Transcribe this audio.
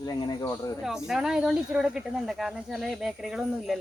എങ്ങനെയൊക്കെ ഓർഡർ കിട്ടും? ലോക്ക്ഡൗൺ ആയതുകൊണ്ട് ഇച്ചിരി കൂടെ കിട്ടുന്നുണ്ട്. കാരണം വെച്ചാൽ ബേക്കറികളൊന്നും ഇല്ലല്ലോ.